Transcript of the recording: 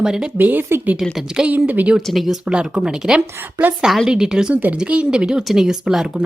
மாதிரியான பேசிக் டீட்டெயில் தெரிஞ்சுக்க இந்த வீடியோ சின்ன யூஸ்ஃபுல்லாக இருக்கும்னு நினைக்கிறேன். ப்ளஸ் சேலரி டீட்டெயில்ஸும் தெரிஞ்சுக்க இந்த வீடியோ சின்ன யூஸ்ஃபுல்லாக இருக்கும்.